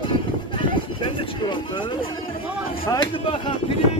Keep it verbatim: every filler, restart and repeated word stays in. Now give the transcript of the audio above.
Sen de çikolata. Haydi bakalım.